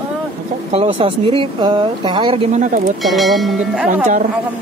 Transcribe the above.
Kalau usaha sendiri THR gimana Kak buat karyawan mungkin lancar?